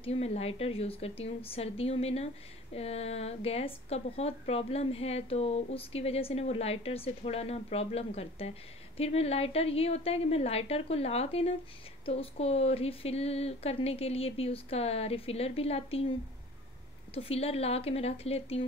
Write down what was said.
हूँ, मैं lighter use करती हूँ। सर्दियों में ना गैस का बहुत प्रॉब्लम है, तो उसकी वजह से ना वो लाइटर से थोड़ा ना प्रॉब्लम करता है। फिर मैं लाइटर, ये होता है कि मैं लाइटर को ला के ना तो उसको रिफ़िल करने के लिए भी उसका रिफ़िलर भी लाती हूँ, तो फिलर ला के मैं रख लेती हूँ।